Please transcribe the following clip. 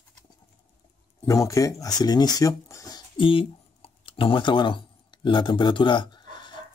Vemos que hace el inicio y nos muestra, bueno, la temperatura.